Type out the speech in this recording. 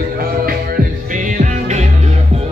Hard and spin, I went.